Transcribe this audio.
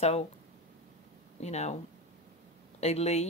So, you know, elite.